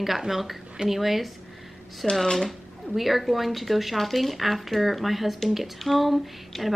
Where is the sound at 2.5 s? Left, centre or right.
Centre.